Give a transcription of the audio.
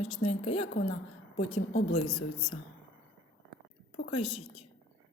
Смачненька, як вона потім облизується? Покажіть.